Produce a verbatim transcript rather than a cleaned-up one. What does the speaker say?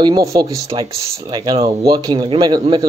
Be more focused, like, like I don't know, working, like make, make